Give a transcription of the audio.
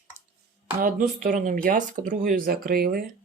На одну сторону м'яско, другою закрили.